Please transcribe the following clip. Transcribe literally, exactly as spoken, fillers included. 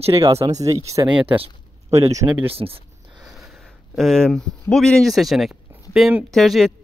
Çilek alsanız size iki sene yeter. Öyle düşünebilirsiniz. Ee, bu birinci seçenek. Benim tercih